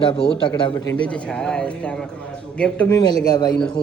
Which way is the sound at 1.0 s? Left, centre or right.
Centre.